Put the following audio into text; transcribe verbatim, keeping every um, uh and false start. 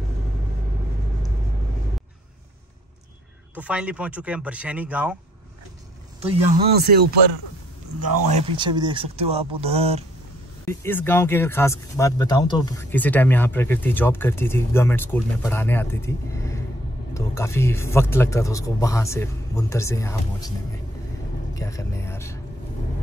तो फाइनली पहुंच चुके हैं बरशैनी गांव। तो यहाँ से ऊपर गांव है, पीछे भी देख सकते हो आप उधर। इस गांव की अगर ख़ास बात बताऊं तो किसी टाइम यहाँ प्रकृति जॉब करती थी, गवर्नमेंट स्कूल में पढ़ाने आती थी, तो काफ़ी वक्त लगता था उसको वहाँ से भुंतर से यहाँ पहुँचने में। क्या करने यार।